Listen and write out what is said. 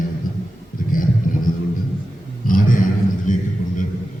ഒരു ക്യാരക്ടറാണ്. അതുകൊണ്ട് ആരെയാണ് അതിലേക്ക് കൊണ്ട്.